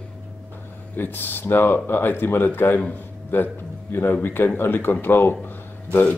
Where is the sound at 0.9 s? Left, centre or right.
Left.